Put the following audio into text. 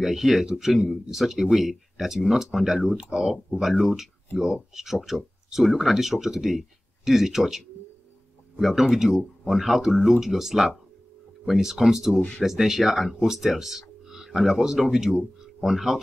We are here to train you in such a way that you will not underload or overload your structure. So looking at this structure today, this is a church. We have done video on how to load your slab when it comes to residential and hostels. And we have also done video on how to